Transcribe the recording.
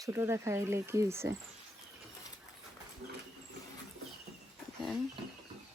ছোট দেখাইলে কি হয়েছে? দেখেন।